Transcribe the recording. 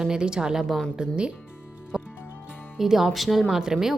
అనేది చాలా బాగుంటుంది. ఇది ఆప్షనల్ మాత్రమే.